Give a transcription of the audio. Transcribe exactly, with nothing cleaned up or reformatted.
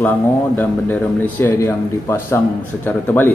Selangor dan bendera Malaysia yang dipasang secara terbalik.